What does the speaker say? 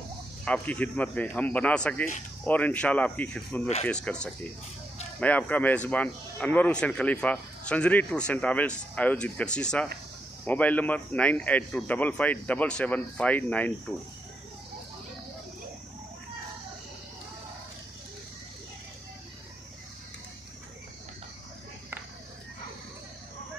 आपकी खिदमत में हम बना सकें और इंशाअल्लाह आपकी खिदमत में पेश कर सकें। मैं आपका मेज़बान अनवर हुसैन खलीफा, संजरी tours and travels, आयोजित गढ़सीसा। Mobile number 9825577592।